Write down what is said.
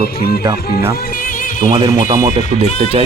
থিমটা কিনা। তোমাদের মতামত একটু দেখতে চাই।